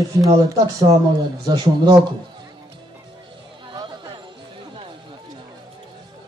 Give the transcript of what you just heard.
W finale tak samo jak w zeszłym roku.